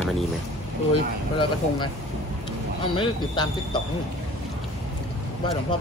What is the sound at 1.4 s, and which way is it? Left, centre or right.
Speech, centre.